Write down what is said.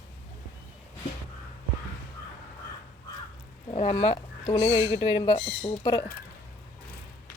അമ്മ തുണി കഴുകിയിട്ട് വരുമ്പോൾ സൂപ്പർ.